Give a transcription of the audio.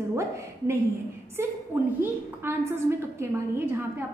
ज़रूरत नहीं है। सिर्फ उन्हीं आंसर्स में तुक्के मारिए जहाँ पे।